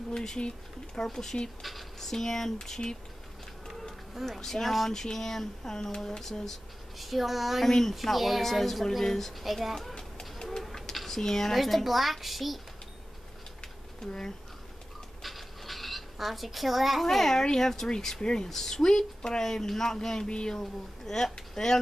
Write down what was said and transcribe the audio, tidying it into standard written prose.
Blue sheep, purple sheep, cyan sheep. Oh my gosh. Cyan, cyan. I don't know what that says. Cyan, I mean, not what it says, what it is. Like that. Cyan, I think. Where's the black sheep? There. I have to kill that thing. Oh, hey, I already have 3 experience. Sweet, but I'm not going to be able to.